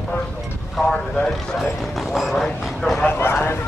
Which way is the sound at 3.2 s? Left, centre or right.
Left.